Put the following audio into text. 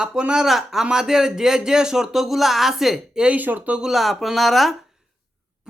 আপনারা আমাদের যে যে শর্তগুলো আছে এই শর্তগুলো আপনারা।